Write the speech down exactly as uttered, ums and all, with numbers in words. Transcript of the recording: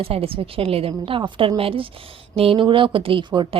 Satisfaction లేదనమాట. After marriage నేను కూడా ఒక త్రీ ఫోర్.